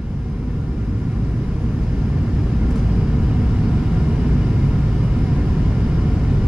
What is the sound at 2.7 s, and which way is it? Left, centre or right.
Vehicle, centre.